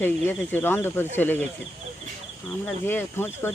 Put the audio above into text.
সেই ইয়েতে চলে অন্ধপুরে চলে গেছে। আমরা যে খোঁজ করি।